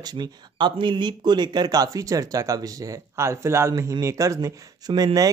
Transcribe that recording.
लक्ष्मी अपनी लीप को लेकर काफ़ी चर्चा का विषय है। हाल फिलहाल में ही मेकर्स ने शो में नए